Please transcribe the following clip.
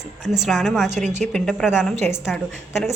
స్నానం ఆచరించి పిండ ప్రదానం చేస్తాడు. తనకు.